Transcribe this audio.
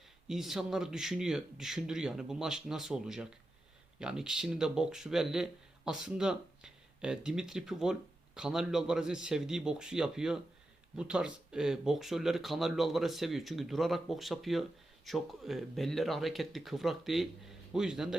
İnsanları düşünüyor, düşündürüyor yani bu maç nasıl olacak? Yani ikisinin de boksu belli. Aslında Dimitri Bivol Canelo Alvarez'in sevdiği boksu yapıyor. Bu tarz boksörleri Canelo Alvarez seviyor. Çünkü durarak boks yapıyor. Çok belleri hareketli, kıvrak değil. Bu yüzden de